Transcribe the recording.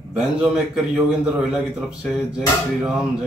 Banjo maker Yogendra Rohilla की तरफ से जय श्री राम, जय।